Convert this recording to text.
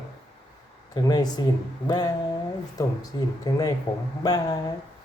เครื่องในซี้น บ้าย ต้มซี้นเครื่องในขม บ้าย